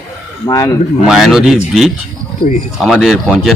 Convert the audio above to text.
মায়ানদীর bridge আমাদের পঞ্চায়েত।